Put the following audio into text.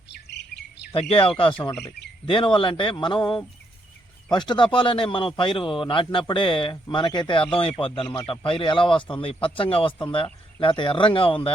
తగ్గే అవకాశం ఉంటుంది. దేనివల్ల అంటే మనం ఫస్ట్ దఫాలోనే మనం పైరు నాటినప్పుడే మనకైతే అర్థమైపోద్ది అనమాట. పైరు ఎలా వస్తుంది, పచ్చంగా వస్తుందా లేకపోతే ఎర్రంగా ఉందా.